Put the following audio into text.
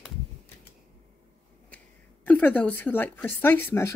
And for those who like precise measurements,